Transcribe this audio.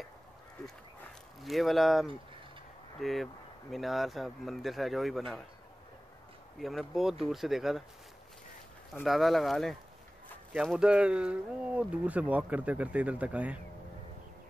ये वाला ये मीनार सा मंदिर सा जो भी बना हुआ है, ये हमने बहुत दूर से देखा था। अंदाज़ा लगा लें कि हम उधर वो दूर से वॉक करते करते इधर तक आए हैं।